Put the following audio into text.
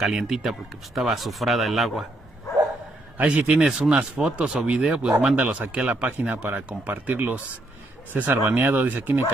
Calientita porque pues, estaba azufrada el agua. Ahí si tienes unas fotos o video, pues mándalos aquí a la página para compartirlos. César Baneado dice aquí en el